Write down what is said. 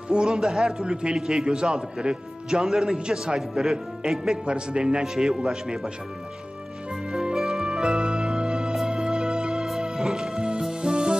Uğrunda her türlü tehlikeyi göze aldıkları, canlarını hiçe saydıkları ekmek parası denilen şeye ulaşmayı başarırlar.